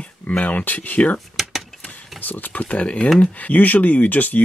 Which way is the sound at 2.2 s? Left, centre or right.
Left.